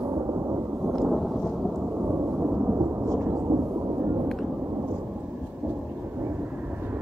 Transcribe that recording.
(no speech)